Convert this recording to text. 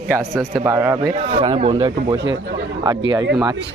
আস্তে আস্তে বাড়াবে। এখানে বন্ধুরা একটু বসে আর কি মারছে।